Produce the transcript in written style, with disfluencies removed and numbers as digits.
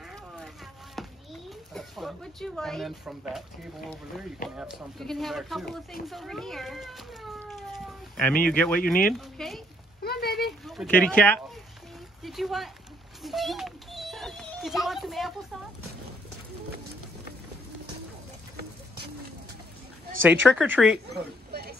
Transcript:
That's fine. What would you like? And then from that table over there, you can have something. You can have a couple of things over here. Emmy, you get what you need? Okay. Come on, baby. Kitty cat. Did you want some applesauce? Say trick or treat.